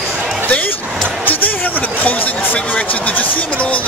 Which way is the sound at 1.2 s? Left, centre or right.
Left.